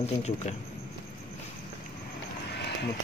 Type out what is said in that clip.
Kancing juga.